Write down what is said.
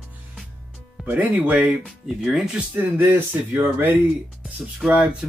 But anyway, if you're interested in this, if you're already subscribed to